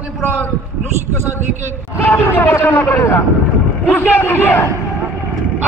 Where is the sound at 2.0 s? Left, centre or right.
Left.